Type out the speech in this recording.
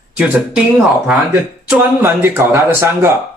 就是盯好盘，就专门就搞他这三个。